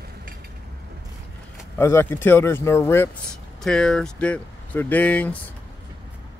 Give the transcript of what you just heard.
As I can tell, there's no rips, tears, dents, or dings.